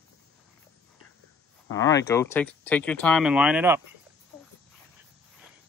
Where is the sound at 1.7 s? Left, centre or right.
Centre.